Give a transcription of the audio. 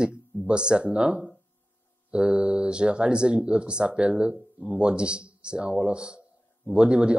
Ba set na, j'ai réalisé une œuvre qui s'appelle Mbodi, c'est en wolof. Mbodi veut dire.